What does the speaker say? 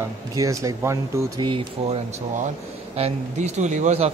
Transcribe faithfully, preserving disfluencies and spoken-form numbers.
gears like one, two, three, four and so on. And these two levers are